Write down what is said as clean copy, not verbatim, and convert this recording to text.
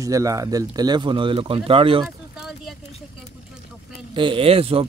Del teléfono, de lo contrario. Pero asustado el día que dice que escuchó el tropel. Eso,